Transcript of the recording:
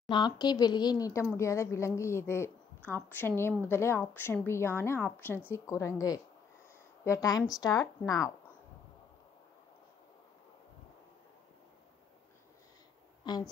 நாக்கை வெளியே நீட்ட முடியாத விலங்கு எது? ஆப்ஷன் ஏ முதலை, ஆப்ஷன் பி யானை, ஆப்ஷன் சி குரங்கு. Your time start now.